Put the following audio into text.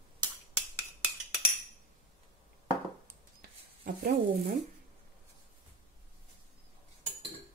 அப்புறம் ஓமம்.